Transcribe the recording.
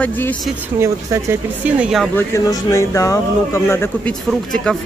10. Мне вот, кстати, апельсины, яблоки нужны, да, внукам надо купить фруктиков.